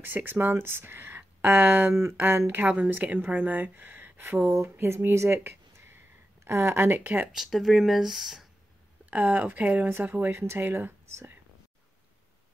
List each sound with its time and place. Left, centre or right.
0.0 s speech: right
7.3 s speech: centre
9.1 s speech: right
9.8 s speech: right